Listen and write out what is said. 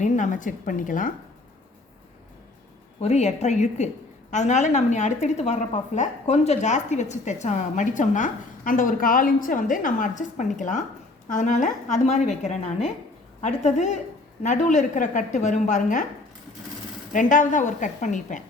நம்ம செக் பண்ணிக்கலாம். ஒரு 8.5 இருக்குது. அதனால் நம்ம நீ அடுத்தடுத்து வர்ற பஃப்பில் கொஞ்சம் ஜாஸ்தி வச்சு மடித்தோம்னா அந்த ஒரு 1/4 இன்ச்சை வந்து நம்ம அட்ஜஸ்ட் பண்ணிக்கலாம். அதனால் அது மாதிரி வைக்கிறேன் நான். அடுத்தது நடுவில் இருக்கிற கட்டு வரும் பாருங்கள், ரெண்டாவதாக ஒரு கட் பண்ணிப்பேன்.